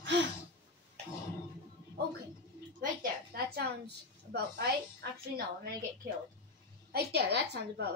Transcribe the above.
Okay, right there. That sounds about right. Actually, no, I'm gonna get killed. Right there, that sounds about